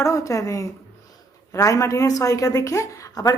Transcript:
রায়মার্টিনের সহায়িকা দেখে আবার।